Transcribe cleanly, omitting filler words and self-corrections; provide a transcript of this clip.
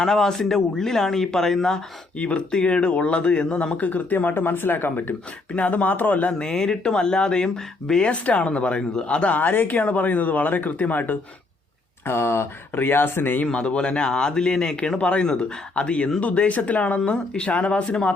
ഷാനവാസിന്റെ ഉള്ളിലാണ് ഈ പറയുന്ന ഈ വൃത്തികേട് ഉള്ളത് എന്ന് നമുക്ക് കൃത്യമായിട്ട് മനസ്സിലാക്കാൻ പറ്റും. പിന്നെ അത് മാത്രമല്ല, നേരിട്ടും അല്ലാതെയും വേസ്റ്റാണെന്ന് പറയുന്നത്. അത് ആരെയൊക്കെയാണ് പറയുന്നത്? വളരെ കൃത്യമായിട്ട് റിയാസിനെയും അതുപോലെ തന്നെ ആദിലേനെയൊക്കെയാണ് പറയുന്നത്. അത് എന്തുദ്ദേശത്തിലാണെന്ന് ഈ ഷാനവാസിന്